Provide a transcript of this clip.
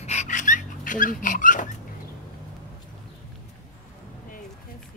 Eligen.